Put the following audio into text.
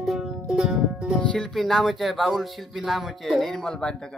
শিল্পীর নাম হচ্ছে বাউল, শিল্পীর নাম হচ্ছে নির্মল বাদ্যকর।